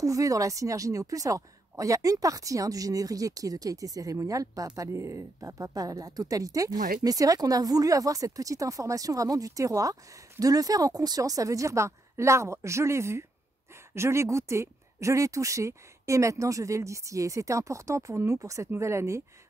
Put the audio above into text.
Trouver dans la synergie Néopulse. Alors, il y a une partie du genévrier qui est de qualité cérémoniale, pas la totalité, mais c'est vrai qu'on a voulu avoir cette petite information vraiment du terroir, de le faire en conscience. Ça veut dire, l'arbre, je l'ai vu, je l'ai goûté, je l'ai touché, et maintenant je vais le distiller. C'était important pour nous, pour cette nouvelle année,